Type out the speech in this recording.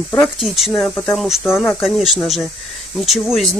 Практичная, потому что она, конечно же, ничего из